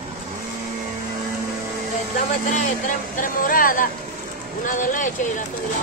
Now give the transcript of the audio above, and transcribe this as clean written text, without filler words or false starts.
Dame tres moradas, una de leche y la.